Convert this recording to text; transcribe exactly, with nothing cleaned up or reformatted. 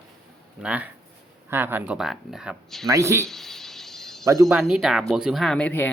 นะ ห้าพันกว่าบาทนะครับไนคิ ปัจจุบันนี้ดาบบวกสิบห้าไม่แพง